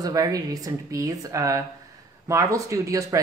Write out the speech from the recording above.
A very recent piece. Marvel Studios.